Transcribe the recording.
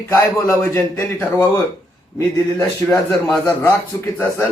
काय बोलावं जनतेने ठरवावं. मी दिलेल्या शिव्या जर माझा राग चुकीचा असेल.